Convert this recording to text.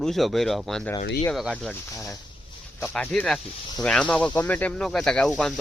ડૂસો ભર્યો પાંદડાનો, એ હવે કાઢવાની થાય તો કાઢી નાખી. હવે આમાં કોઈ કમેન્ટ એમ ન કહેતા કે આવું કામ.